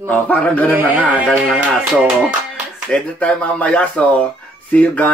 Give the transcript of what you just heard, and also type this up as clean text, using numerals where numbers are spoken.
Oh, parang ganun na nga, ganun na nga. So, ready tayo mamaya. So, see you guys.